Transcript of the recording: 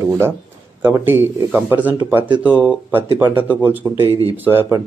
కూడా. కాబట్టి comparison to పత్తి పంటతో పోల్చుకుంటే ఇది సోయా పంట.